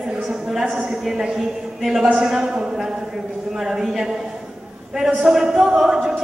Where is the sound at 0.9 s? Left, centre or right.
Centre.